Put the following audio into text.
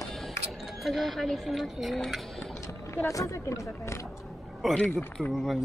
タグを貼りしますね。こちら川崎の方。ありがとうございます。